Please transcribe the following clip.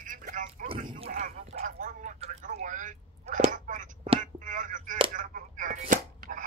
Iminkaan soo gashay waxaa qoran waa kala garan waayey. Mar xaraf baan isku daray.